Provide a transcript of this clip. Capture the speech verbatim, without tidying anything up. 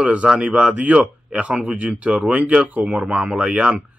জানিবা দিও এখন পর্যন্ত রোহিঙ্গা কৌমর মামলা ইয়ান।